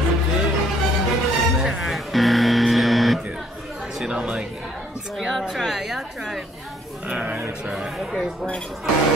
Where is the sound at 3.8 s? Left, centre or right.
Centre.